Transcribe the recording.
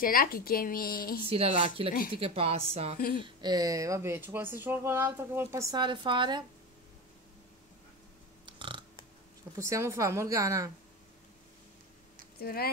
C'è Lucky che mi... Sì, la Lucky, la Kitty che passa. Vabbè, se c'è qualcun altro che vuol passare a fare. Ce la possiamo fare, Morgana? Secondo me.